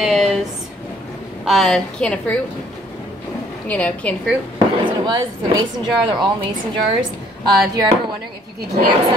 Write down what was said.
Is a can of fruit. You know, canned fruit. That's what it was. It's a mason jar. They're all mason jars. If you're ever wondering if you could can